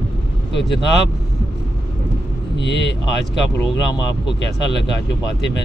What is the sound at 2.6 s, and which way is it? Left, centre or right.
Speech, left.